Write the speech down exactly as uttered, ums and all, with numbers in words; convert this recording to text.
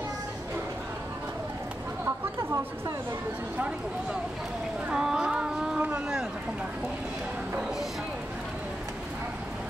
바깥에서 식사해야 되는데 지금 자리가 없다. 아. 그러면은 잠깐만.